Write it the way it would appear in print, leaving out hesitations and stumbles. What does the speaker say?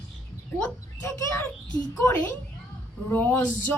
কোত্থেকে আর কি করে রস।